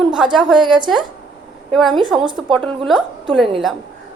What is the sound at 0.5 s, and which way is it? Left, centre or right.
Speech, centre.